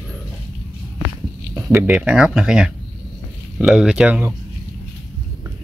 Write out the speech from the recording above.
Bịp bịp ăn ốc nè cả nhà, lừ hết trơn luôn.